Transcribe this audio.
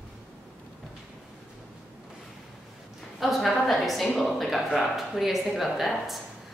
Oh, so how about that new single that got dropped? What do you guys think about that?